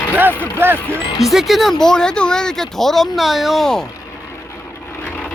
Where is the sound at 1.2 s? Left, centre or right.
Centre.